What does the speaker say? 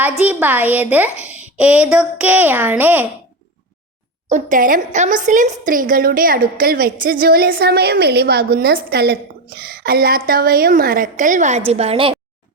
വാജിബായത് ഏതൊക്കെയാണ്? ഉത്തരം: അമുസ്ലിം സ്ത്രീകളുടെ അടുക്കൽ വെച്ച് ജോലി സമയം വെളിവാകുന്ന സ്ഥലം അല്ലാത്തവയും മറക്കൽ വാജിബാണ്.